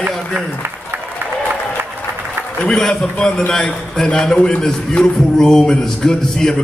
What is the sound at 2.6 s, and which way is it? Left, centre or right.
A man's voice, centre.